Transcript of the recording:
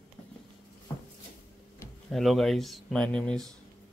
Hello guys, my name is.